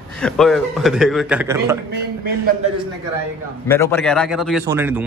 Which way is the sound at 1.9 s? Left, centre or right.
Right.